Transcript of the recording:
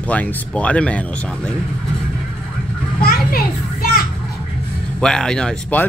Playing Spider-Man or something. Spider-Man sucks. Wow, you know, Spider.